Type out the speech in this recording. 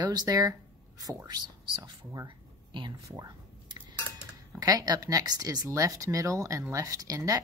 Goes there, fours. So 4 and 4. Okay, up next is left middle and left index.